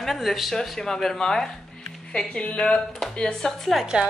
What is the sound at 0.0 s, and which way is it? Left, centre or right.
Speech, centre.